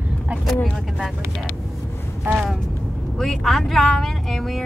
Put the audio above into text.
I can't be looking back like that. I'm driving and we